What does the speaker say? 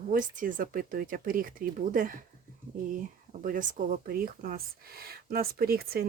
Гості запитують, а пиріг твій буде? І обов'язково пиріг у нас. У нас пиріг цей.